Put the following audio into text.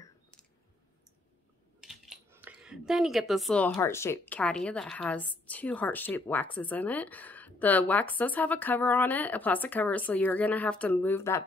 Then you get this little heart-shaped caddy that has two heart-shaped waxes in it. The wax does have a cover on it, a plastic cover, so you're gonna have to move that